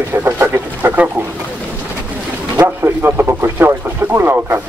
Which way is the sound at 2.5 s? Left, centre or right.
Right.